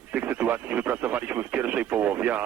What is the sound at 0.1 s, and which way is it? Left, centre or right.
Speech, right.